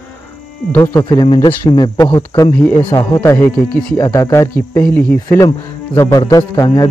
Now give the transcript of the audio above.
दोस्तों, film industry में बहुत कम ही ऐसा होता है कि किसी अदाकार की पहली ही फिल्म ज़बरदस्त कामयाबी।